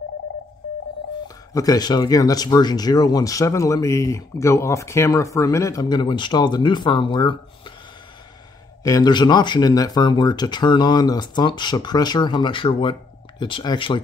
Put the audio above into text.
Okay, so again, that's version 0.17. Let me go off camera for a minute. I'm going to install the new firmware. And there's an option in that firmware to turn on a thump suppressor. I'm not sure what it's actually